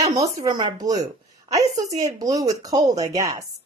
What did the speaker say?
Most of them are blue. I associate blue with cold, I guess.